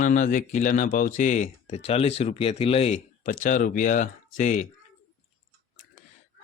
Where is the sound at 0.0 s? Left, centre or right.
Left.